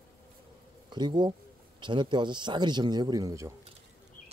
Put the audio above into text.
그리고 저녁 때 와서 싸그리 정리해버리는 거죠.